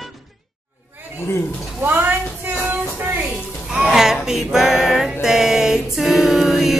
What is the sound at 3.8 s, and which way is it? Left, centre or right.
Music, centre.